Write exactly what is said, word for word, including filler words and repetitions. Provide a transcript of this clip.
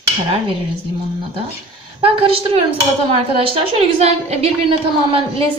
Karar veririz limonuna da. Ben karıştırıyorum salatamı arkadaşlar. Şöyle güzel birbirine tamamen lezzetli.